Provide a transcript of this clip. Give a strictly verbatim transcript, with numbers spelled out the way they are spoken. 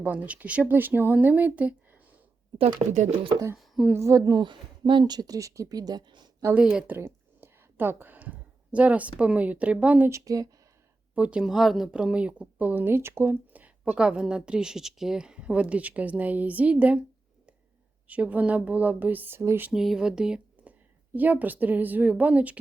Баночки, щоб лишнього не мити, так піде доста. В одну менше трішки піде, але є три. Так, зараз помию три баночки, потім гарно промию полуничку, поки вона трішечки водичка з неї зійде, щоб вона була без лишньої води. Я простерилізую баночки.